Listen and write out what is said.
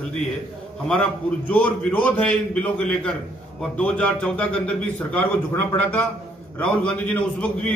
चल रही है। हमारा पुरजोर विरोध है इन बिलों को लेकर और 2014 के अंदर भी सरकार को झुकना पड़ा था। राहुल गांधी जी ने उस वक्त भी।